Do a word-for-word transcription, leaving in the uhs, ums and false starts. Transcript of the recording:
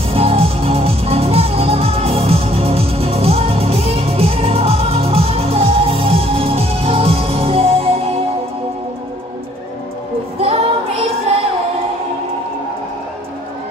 I never lied. Wouldn't keep you on my side. Feel the same without restraint.